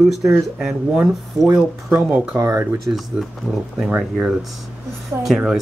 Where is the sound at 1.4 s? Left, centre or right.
Centre.